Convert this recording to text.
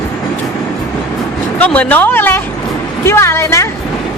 ก็เหมือนน้องอะไรที่ว่าอะไรนะ